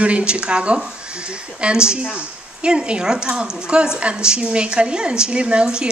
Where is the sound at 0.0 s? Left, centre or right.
Right.